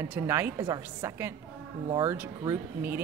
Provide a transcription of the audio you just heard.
And tonight is our second large group meeting.